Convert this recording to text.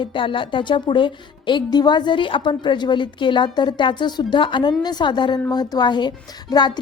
त्याच्या पुढे एक दिवा जरी आपण प्रज्वलित केला तर त्याचं सुद्धा अनन्यसाधारण महत्त्व आहे. रात्री.